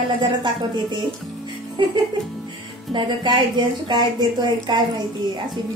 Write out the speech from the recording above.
जरा ताकद येते, नाही तर काय जेंट्स काय देतोय काय माहिती अशी.